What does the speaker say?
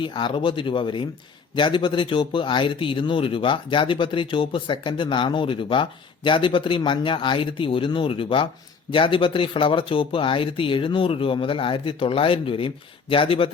60 രൂപ വരെയും, ജാതിപത്രി ചുവപ്പ് 1200 രൂപ, ജാതിപത്രി ചുവപ്പ് സെക്കൻഡ് 400 രൂപ, ജാതിപത്രി മഞ്ഞ 1100 രൂപ, ജാതിപത്രി ഫ്ലവർ ചുവപ്പ് 1700 രൂപ മുതൽ 1900 രൂപ വരെയും, ജാതിപത്രി.